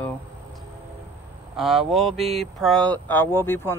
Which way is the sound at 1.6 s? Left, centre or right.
Centre.